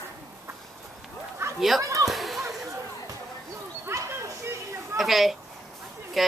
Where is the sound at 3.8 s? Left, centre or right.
Right.